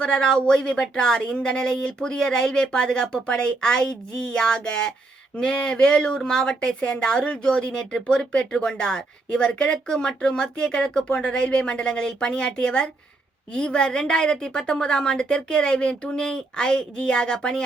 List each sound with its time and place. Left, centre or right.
0.0 s speech: centre